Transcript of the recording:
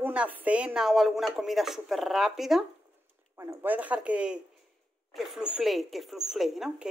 Alguna cena o alguna comida súper rápida. Bueno, voy a dejar que fluflee, ¿no? Que